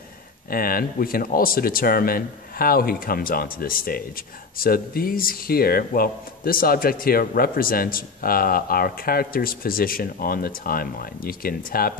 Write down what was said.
And we can also determine how he comes onto the stage. So these here, well, this object here represents our character's position on the timeline. You can tap